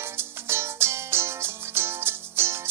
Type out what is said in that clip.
(no speech)